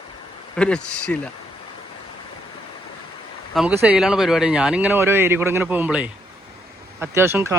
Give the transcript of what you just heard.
ഒരു രക്ഷയില്ല. നമുക്ക് സെയിലാണ് പരിപാടി. ഞാനിങ്ങനെ ഓരോ ഏരിയ കൂടെ ഇങ്ങനെ പോകുമ്പോഴേ അത്യാവശ്യം.